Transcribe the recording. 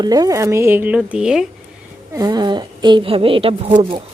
আমি এগুলো দিয়ে এইভাবে এটা ভরবো।